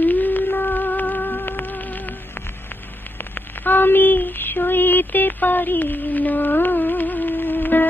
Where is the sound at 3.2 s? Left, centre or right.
Left.